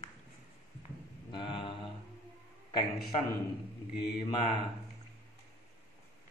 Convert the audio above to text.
Nga keng săn gi ma.